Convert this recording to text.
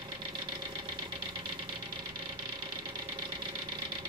(no speech)